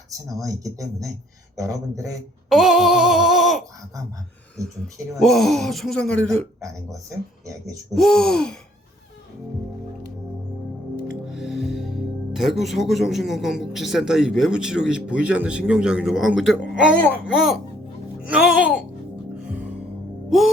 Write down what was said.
같이 나와 있기 때문에 여러분들의 과감함이 좀 필요한 와, 청산가리를 라는 것을 이야기해주고 있습니다. 대구 서구정신건강복지센터 이 외부 치료기 보이지 않는 신경장애 좀 못해.